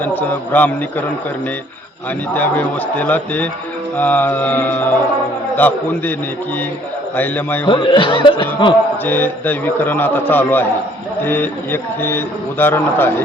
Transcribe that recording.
त्यांचं ब्राह्मणीकरण करणे आणि त्या व्यवस्थेला ते दाखवून देणे की अहिल्याबाई होळकरांचं जे दैवीकरण आता चालू आहे ते एक हे उदाहरणच आहे.